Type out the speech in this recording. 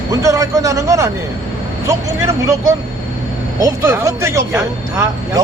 운전할 거냐는 건 아니에요. 송풍기는 무조건 없어요. 선택이 없어요. 다.